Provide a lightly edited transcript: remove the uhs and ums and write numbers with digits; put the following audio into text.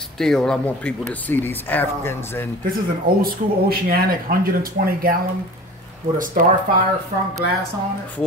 Still, I want people to see these Africans and... This is an old school Oceanic 120 gallon with a Starfire front glass on it.